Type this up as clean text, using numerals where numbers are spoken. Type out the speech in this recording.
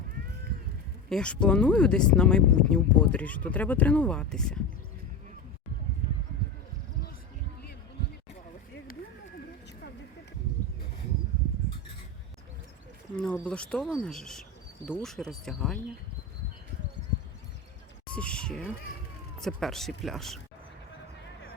Я ж планую десь на майбутню подорож, то треба тренуватися. Ну, облаштована же ж. Душ і роздягальня. Ось іще. Це перший пляж.